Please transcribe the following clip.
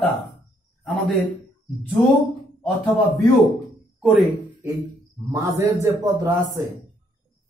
আমাদের যোগ অথবা বিয়োগ করে এই মাঝের যে পদটা আছে।